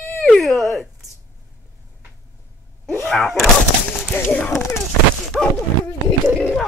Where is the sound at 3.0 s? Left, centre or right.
Centre.